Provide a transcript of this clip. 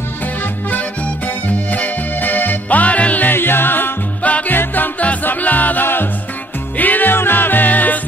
Párenle ya, pa' qué tantas habladas, y de una vez.